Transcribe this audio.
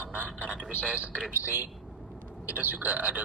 Karena dulu saya skripsi itu juga ada.